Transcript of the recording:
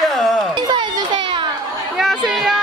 인사해주세요. 안녕하세요.